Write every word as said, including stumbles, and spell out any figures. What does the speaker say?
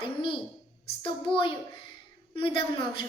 Мій, з тобою ми давно вже.